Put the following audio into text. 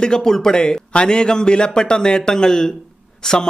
Cup ഉൾപ്പെടെ അനേകം വിലപ്പെട്ട നേട്ടങ്ങൾ.